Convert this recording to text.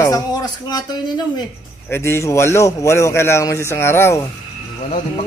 Isang oras ko nga ito ininom eh. Eh di walo. Walo ang kailangan mo sa isang araw. Wala, di.